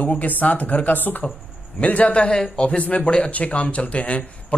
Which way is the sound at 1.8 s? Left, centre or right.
Left.